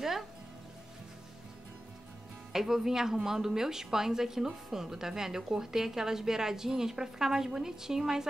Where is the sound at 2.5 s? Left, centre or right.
Centre.